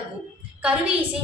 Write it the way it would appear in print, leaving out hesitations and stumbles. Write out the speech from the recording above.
கருவி இசை.